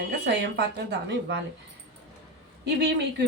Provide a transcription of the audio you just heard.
స్వయం పాకం దానం ఇవ్వాలి. ఇవి మీకు.